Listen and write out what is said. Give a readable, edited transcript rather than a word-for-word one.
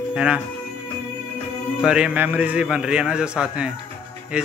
है ना। पर ये मेमोरीज ही बन रही है ना जो साथ में। ये।